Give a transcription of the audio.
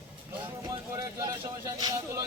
নূরপুর মহিপুরের জলের সমস্যা নিয়ে আন্দোলন।